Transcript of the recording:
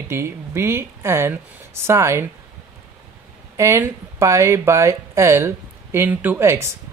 Bn sine n pi by L into x.